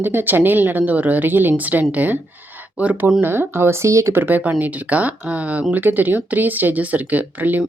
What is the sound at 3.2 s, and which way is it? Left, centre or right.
Speech, right.